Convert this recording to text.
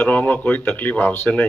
કરવામાં કોઈ તકલીફ આવશે નહીં.